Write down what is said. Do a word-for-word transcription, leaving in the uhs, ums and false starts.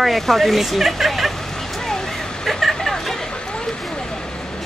Sorry I called you Mickey. Be brave. Come on, look at the boys doing it.